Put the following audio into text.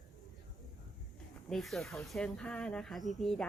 ในส่วนของเชิงผ้านะคะพี่ๆ